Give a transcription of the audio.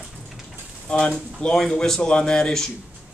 on blowing the whistle on that issue.